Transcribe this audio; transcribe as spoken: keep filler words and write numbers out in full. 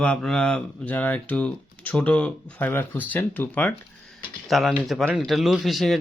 আপনারা যারা একটু ছোট ফাইবার খুঁজছেন টু পার্ট, তারা নিতে পারেন। এটা লুর ফিশিংয়ের।